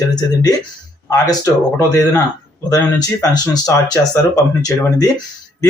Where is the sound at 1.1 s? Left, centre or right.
Left.